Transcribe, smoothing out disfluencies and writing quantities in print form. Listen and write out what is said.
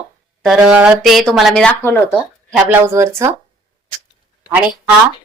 तर ते तुम्हाला मी दाखवलं होतं ह्या ब्लाऊजवरचं. आणि हा.